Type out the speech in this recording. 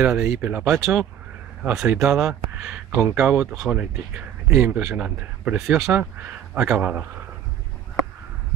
Era de Ipe Lapacho, aceitada con Cabot Honey Tick. Impresionante, preciosa, acabada.